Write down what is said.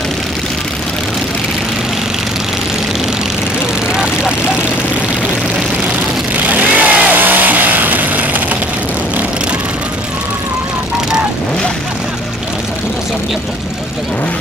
Ça commence à venir partout.